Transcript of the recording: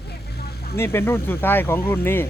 นี่เป็นรุ่นสุดท้ายของรุ่นนี้